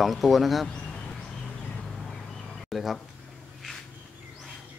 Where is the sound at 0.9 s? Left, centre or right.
Centre.